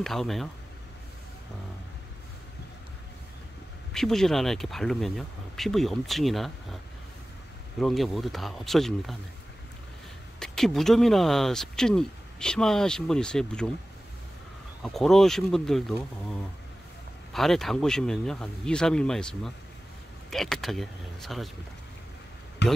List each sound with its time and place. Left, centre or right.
0.0 s speech: centre
3.9 s speech: centre
7.8 s speech: centre
10.4 s speech: centre
14.8 s speech: centre
17.3 s speech: centre
22.6 s speech: left